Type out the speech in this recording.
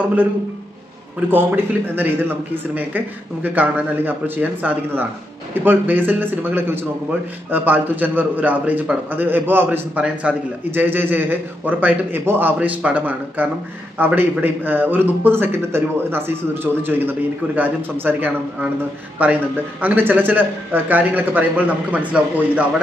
Normal ഒരു comedy film എന്ന രീതിയിൽ നമുക്ക് ഈ സിനിമയൊക്കെ നമുക്ക് കാണാൻ അല്ലെങ്കിൽ അപ്രോച്ച് ചെയ്യാൻ സാധിക്കുന്നതാണ്. ഇപ്പോൾ ബേസിലിന്റെ സിനിമകളൊക്കെ വെച്ച് നോക്കുമ്പോൾ പാൽത്തു ജൻവർ ഒരു ആവറേജ് പടം, അത് എബോ ആവറേജ് എന്ന് പറയാൻ സാധിക്കില്ല. ഈ ജയ ജയ ജയ ഹേ ഉറപ്പായിട്ടും എബോ ആവറേജ് പടമാണ്. കാരണം അവിടെ ഇവിടെയും ഒരു 30 സെക്കൻഡ് തരുമോ എന്ന് അസീസ് ഒരു ചോദ്യം ചോദിക്കുന്നുണ്ട്, എനിക്കൊരു കാര്യം സംസാരിക്കാനാണെന്ന് പറയുന്നുണ്ട്. അങ്ങനെ ചില ചില കാര്യങ്ങളൊക്കെ പറയുമ്പോൾ നമുക്ക് മനസ്സിലാവും, ഓ ഇത് അവിടെ.